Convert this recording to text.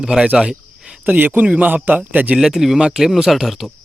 भरायचा आहे. तर एकूण विमा हप्ता त्या जिल्ह्यातील विमा क्लेमनुसार ठरतो.